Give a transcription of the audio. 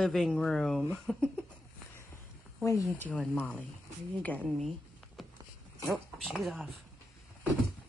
Living room. What are you doing, Molly? Are you getting me? Oh, she's off.